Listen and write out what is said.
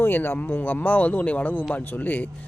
உங்கள் அம்மா வந்து உன்னை வணங்குமான்னு சொல்லி.